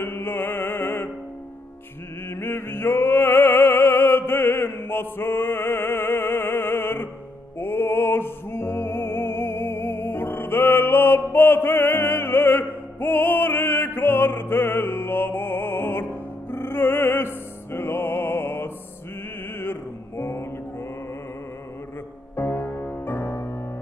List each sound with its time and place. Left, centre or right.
0.0 s music: left
2.2 s music: left
19.6 s mantra: left
22.3 s music: left